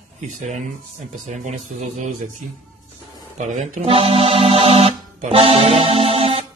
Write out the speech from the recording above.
Y empezarían con estos dos dedos de aquí, para adentro, para afuera.